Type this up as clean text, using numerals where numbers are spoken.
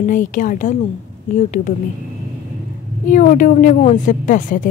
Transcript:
नहीं, क्या डालूं यूट्यूब में? यूट्यूब ने कौन से पैसे दे।